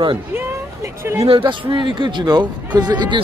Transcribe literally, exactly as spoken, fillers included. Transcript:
Yeah, literally. You know, that's really good, you know, because it gives.